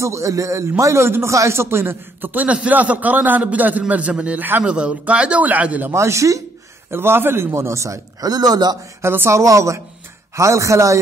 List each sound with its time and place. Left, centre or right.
0.0 s speech: right
2.4 s a man's voice: centre
5.9 s speech: right
6.9 s speech: right
9.0 s speech: right
9.4 s speech: right